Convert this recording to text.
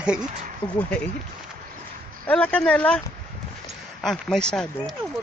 Wait, wait. Έλα, Κανέλα. Ah, my shadow.